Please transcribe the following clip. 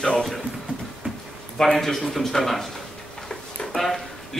8. W wariancie szóstym 14. Tak?